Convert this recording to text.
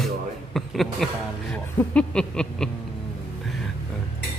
เกี๊ยวปลาลวก